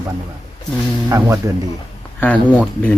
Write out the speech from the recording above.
วันดีกว่า 5 งวดเดินดี 5 งวดเดิน